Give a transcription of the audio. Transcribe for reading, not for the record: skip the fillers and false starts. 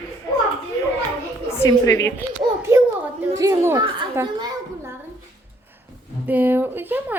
Всім привіт. О, пілот. Пілот, так. А де мої окуляри? Я маю.